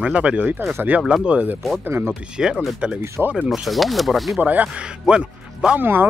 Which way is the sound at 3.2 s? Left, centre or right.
Right.